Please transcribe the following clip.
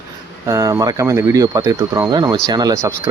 மறக்காமல் இந்த வீடியோ பார்த்துக்கிட்டு இருக்கிறவங்க நம்ம சேனலை சப்ஸ்கிரைப்.